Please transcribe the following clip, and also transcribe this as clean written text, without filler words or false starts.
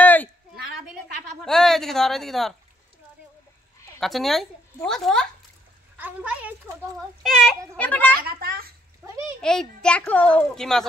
এই নাড়া দিলে কাটা। এই এদিকে ধর, এদিকে ধর, কাছে নিয়ে আয়। ধো ধো। আমি ভাই এই ছোট এই দেখো কি মাছ।